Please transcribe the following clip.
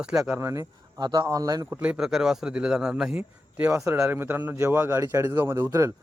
असल्या कारणाने आता ऑनलाईन कुठल्याही प्रकारे वासरं दिलं जाणार नाही. ते वासरं डायरेक्ट मित्रांनो, जेव्हा गाडी चाळीसगावमध्ये उतरेल.